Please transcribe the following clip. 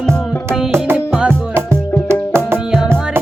মতিন পাগল, তুমি আমার।